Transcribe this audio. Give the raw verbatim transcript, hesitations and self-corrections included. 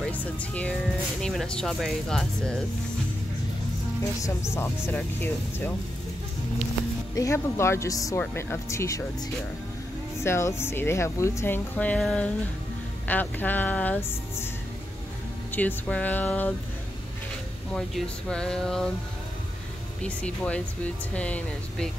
Bracelets here, and even a strawberry glasses. Here's some socks that are cute too. They have a large assortment of t-shirts here. So let's see, they have Wu-Tang Clan, Outkast, Juice WRLD, more Juice WRLD, B C Boys, Wu-Tang, there's Big